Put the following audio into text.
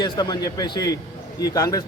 చేస్తామని చెప్పేసి ఈ కాంగ్రెస్.